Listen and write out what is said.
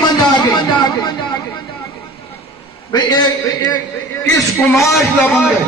سمجھ آ ڳئی بھئی اے کس قماش دا بندہ ہے۔